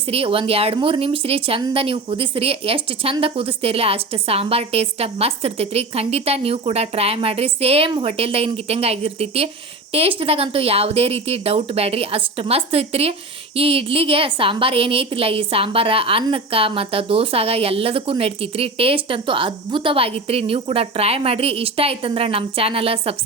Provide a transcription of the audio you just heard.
ರೀ. ಒಂದು 2-3 ನಿಮಿಷ ರೀ ಚಂದ ನೀವು ಕುದಿಸ್ರಿ. ಎಷ್ಟು ಚಂದ ಕುದಿಸ್ತೀರಲ್ಲ ಅಷ್ಟು ಸಾಂಬಾರು ಟೇಸ್ಟ್ ಮಸ್ತ್ ಇರ್ತೈತ್ರಿ. ಖಂಡಿತ ನೀವು ಕೂಡ ಟ್ರೈ ಮಾಡಿರಿ. ಸೇಮ್ ಹೋಟೆಲ್ದಾಗಿನ ಗಿತ್ತಂಗೆ ಆಗಿರ್ತೈತಿ. ಟೇಸ್ಟ್ದಾಗಂತೂ ಯಾವುದೇ ರೀತಿ ಡೌಟ್ ಬ್ಯಾಡ್ರಿ, ಅಷ್ಟು ಮಸ್ತ್ ಐತ್ರಿ. ಈ ಇಡ್ಲಿಗೆ ಸಾಂಬಾರು ಏನೈತಿಲ್ಲ, ಈ ಸಾಂಬಾರ ಅನ್ನಕ್ಕೆ ಮತ್ತು ದೋಸಾಗ ಎಲ್ಲದಕ್ಕೂ ನಡಿತೈತ್ರಿ. ಟೇಸ್ಟ್ ಅಂತೂ ಅದ್ಭುತವಾಗಿತ್ರಿ. ನೀವು ಕೂಡ ಟ್ರೈ ಮಾಡಿರಿ. ಇಷ್ಟ ಆಯ್ತಂದ್ರೆ ನಮ್ಮ ಚಾನಲ್.